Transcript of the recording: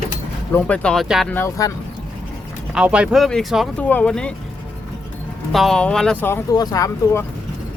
ลงไปต่อจันนะท่าน เอาไปเพิ่มอีกสองตัววันนี้ ต่อวันละสองตัวสามตัว